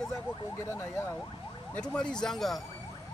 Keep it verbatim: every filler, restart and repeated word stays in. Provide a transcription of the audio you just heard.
Gezaako okwogera naye awo ne tumaliriza nga.